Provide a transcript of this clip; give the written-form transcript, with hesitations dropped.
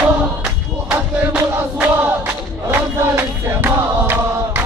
وحطموا الأسوار رمز الاستعمار.